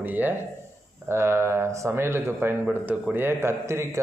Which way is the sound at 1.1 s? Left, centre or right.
Right.